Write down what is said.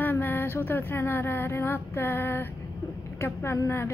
Med Sotra-trener Renate cupen.